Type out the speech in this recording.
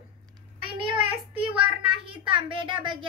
Ini Lesti warna hitam, beda bagian.